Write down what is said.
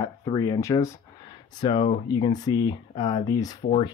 At 3 inches. So you can see these four.